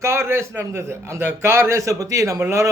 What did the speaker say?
Car race நடந்தது. அந்த car ரேஸை பற்றி நம்ம எல்லாரும்.